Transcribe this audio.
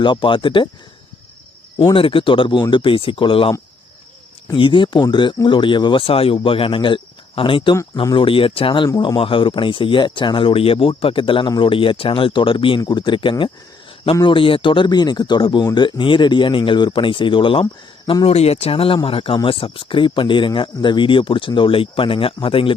பார்த்துட்டு ஓனருக்கு தொடர்பு கொண்டு பேசிக்கொள்ளலாம். இதே போன்று உங்களுடைய விவசாய உபகரணங்கள் அனைத்தும் நம்மளுடைய சேனல் மூலமாக விற்பனை செய்ய சேனலுடைய போர்ட் பக்கத்தில் நம்மளுடைய சேனல் தொடர்பு எண் கொடுத்துருக்கேங்க. நம்மளுடைய தொடர்பு எண்ணுக்கு தொடர்பு கொண்டு நேரடியாக நீங்கள் விற்பனை செய்து கொள்ளலாம். நம்மளுடைய சேனலை மறக்காமல் சப்ஸ்கிரைப் பண்ணிடுங்க. இந்த வீடியோ பிடிச்சிருந்தா லைக் பண்ணுங்கள். மற்றவங்களுக்கு.